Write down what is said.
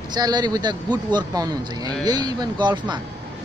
Salary with a good work पाउनुहुन्छ यहाँ, यही इभन गल्फमा।